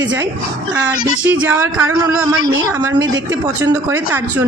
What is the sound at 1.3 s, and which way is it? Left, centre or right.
Speech, centre.